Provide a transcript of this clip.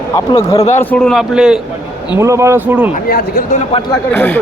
आपलं घरदार सोडून, आपले मुलं बाळं सोडून. आम्ही आज गेलतो ना पाटलाकडे गेलतो.